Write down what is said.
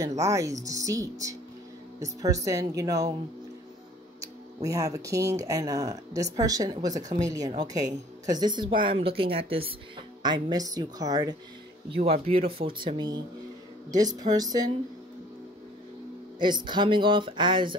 Lies, deceit. This person, you know, we have a king and this person was a chameleon. Okay, because this is why I'm looking at this I miss you card. You are beautiful to me. This person is coming off as